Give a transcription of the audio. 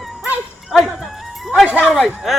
এই এই সাগর ভাই।